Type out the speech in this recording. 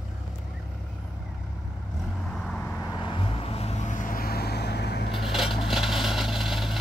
(no speech)